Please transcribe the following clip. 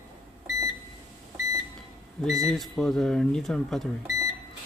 This is for the lithium battery.